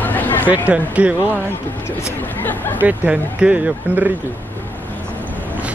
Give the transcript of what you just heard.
P dan G, wah iki P dan G ya bener iki.